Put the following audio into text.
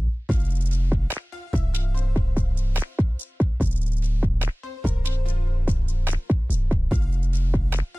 (no speech)